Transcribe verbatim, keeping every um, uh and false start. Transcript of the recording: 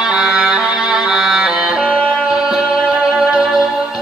(no speech)